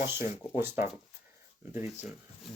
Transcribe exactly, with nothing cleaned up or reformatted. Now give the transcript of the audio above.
Машинку. Ось так. Дивіться.